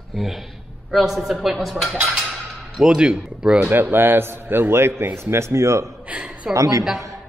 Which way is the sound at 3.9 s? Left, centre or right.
Right.